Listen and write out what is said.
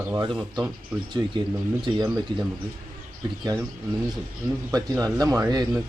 തറവാട് മൊത്തം ഒലിച്ചു വയ്ക്കായിരുന്നു. ഒന്നും ചെയ്യാൻ പറ്റിയില്ല നമുക്ക്, പിടിക്കാനും ഒന്നും പറ്റി. നല്ല മഴയായിരുന്നു.